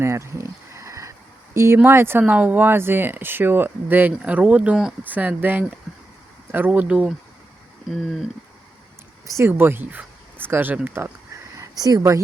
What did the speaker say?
Енергії. І мається на увазі, що день роду — це день роду всіх богів, скажімо так. Всіх богів.